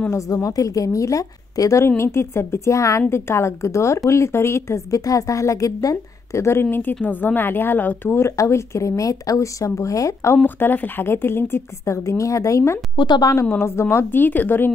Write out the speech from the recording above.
المنظمات الجميلة تقدري ان انت تثبتيها عندك على الجدار، واللي طريقة تثبيتها سهلة جدا. تقدري ان انت تنظمي عليها العطور أو الكريمات أو الشامبوهات أو مختلف الحاجات اللي انت بتستخدميها دايما. وطبعا المنظمات دي تقدري ان